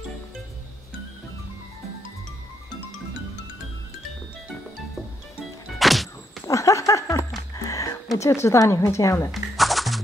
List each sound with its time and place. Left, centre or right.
5.7 s music: centre
6.4 s a sound: left
7.5 s music: left
8.2 s speech: left
9.3 s music: centre